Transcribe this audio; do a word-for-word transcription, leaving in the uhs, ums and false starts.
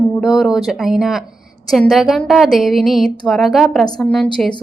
మూడో రోజు అయినా చంద్రఘంటాదేవిని త్వరగా ప్రసన్నం చేసు.